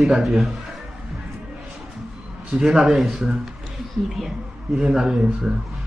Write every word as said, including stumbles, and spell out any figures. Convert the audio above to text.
感觉几天大便一次？一天。一天大便一次。